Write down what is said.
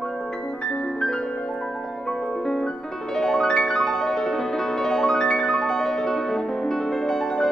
(no speech)